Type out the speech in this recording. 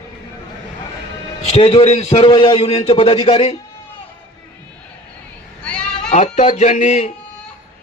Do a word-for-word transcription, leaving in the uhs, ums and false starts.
स्टेजवरील सर्व या युनियनचे पदाधिकारी, आत्ताच ज्यांनी.